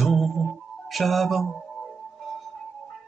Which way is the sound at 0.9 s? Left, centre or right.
Centre.